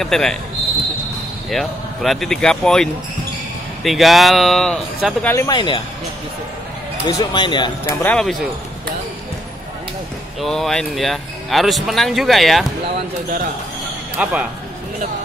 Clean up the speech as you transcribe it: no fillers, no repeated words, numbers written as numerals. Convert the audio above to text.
Rek. Ya, berarti 3 poin. Tinggal satu kali main ya? Ya, besok. Besok main ya. Jam berapa besok? Ya. Oh, main ya. Harus menang juga ya. Melawan saudara. Apa? Sumenep.